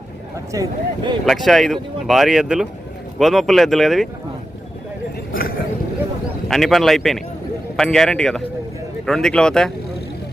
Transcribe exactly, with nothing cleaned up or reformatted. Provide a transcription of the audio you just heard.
లక్ష ఐదు. భారీ ఎద్దులు, గోధుమ పుల్ల ఎద్దులు కదా ఇవి. అన్ని పనులు అయిపోయినాయి. పని గ్యారంటీ కదా? రెండు దిక్కులు అవుతాయా?